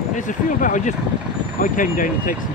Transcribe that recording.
There's a few about. I came down to take some.